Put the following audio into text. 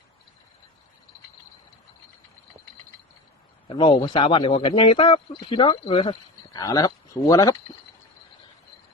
กันเว่าภาษาบ้านเดียวกันไงตับพี่น้องเลยครับเอาละครับสัวแล้วครับ